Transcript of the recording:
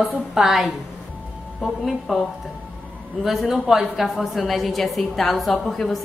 Nosso pai. Pouco me importa. Você não pode ficar forçando a gente a aceitá-lo só porque você